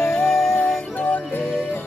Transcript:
Nonde.